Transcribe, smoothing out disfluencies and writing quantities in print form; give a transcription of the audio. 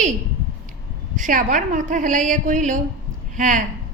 সে আবার মাথা হেলাইয়া কহিল, হ্যাঁ।